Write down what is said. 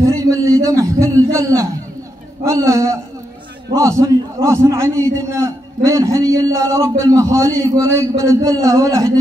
الكريم اللي دمح كل زلة، ولا راس عنيد ما ينحني الا لرب المخاليق ولا يقبل الذلة ولا أحد.